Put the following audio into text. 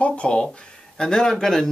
Poke hole, and then I'm going to